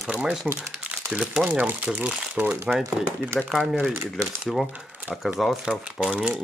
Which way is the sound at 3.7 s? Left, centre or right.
Centre.